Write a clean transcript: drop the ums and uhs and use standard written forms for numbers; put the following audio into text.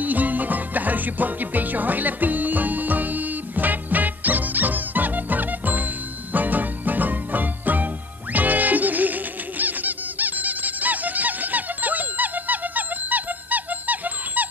De huisje, boompje, beestje, horlepiep.